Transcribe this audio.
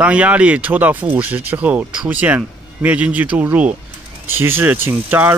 当压力抽到-50之后，出现灭菌剂注入提示，请扎。